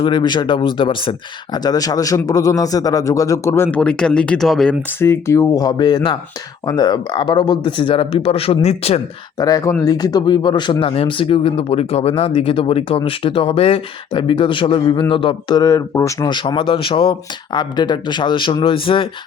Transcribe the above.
করি বিষয়টা বুঝতে পারছেন। আর যাদের সাজেশন প্রয়োজন আছে তারা যোগাযোগ করবেন। পরীক্ষা লিখিত হবে, এমসিকিউ হবে না। আবারও বলতেছি, যারা প্রিপারেশন নিচ্ছেন তারা এখন লিখিত প্রিপারেশন নেন, এমসিকিউ কিন্তু পরীক্ষা হবে না, লিখিত পরীক্ষা অনুষ্ঠিত হবে। তাই বিগত সালের বিভিন্ন দপ্তরের প্রশ্ন সমাধান সহ আপডেট একটা সাজেশন রয়েছে।